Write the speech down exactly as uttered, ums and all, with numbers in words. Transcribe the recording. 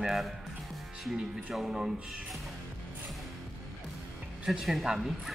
Zamiar silnik wyciągnąć przed świętami.